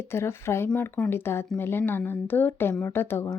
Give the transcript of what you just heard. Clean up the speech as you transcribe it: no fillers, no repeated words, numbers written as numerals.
ಈ ಥರ ಫ್ರೈ ಮಾಡ್ಕೊಂಡಿದ್ದಾದಮೇಲೆ ನಾನೊಂದು ಟೊಮೆಟೊ ತೊಗೊಂಡು.